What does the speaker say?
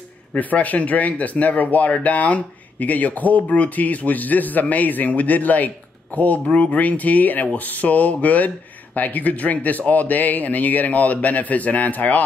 Refreshing drink that's never watered down. You get your cold brew teas, which this is amazing. We did like cold brew green tea and it was so good. Like you could drink this all day and then you're getting all the benefits and antioxidants.